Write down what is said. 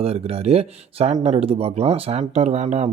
தான் இருக்கிறாரு. சாண்ட்னர் எடுத்து பார்க்கலாம். சாண்ட்னர் வேண்டாம்.